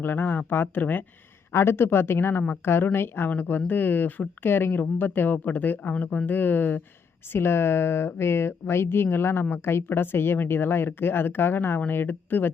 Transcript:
நான் பார்த்துருவேன். அடுத்து பார்த்திங்கன்னா, நம்ம கருணை, அவனுக்கு வந்து ஃபுட் கேரிங் ரொம்ப தேவைப்படுது. அவனுக்கு வந்து சில வைத்தியங்கள்லாம் நம்ம கைப்பட செய்ய வேண்டியதெல்லாம் இருக்குது. அதுக்காக நான் அவனை எடுத்து.